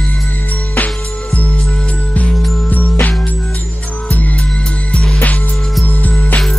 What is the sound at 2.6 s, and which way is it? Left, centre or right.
Music, left.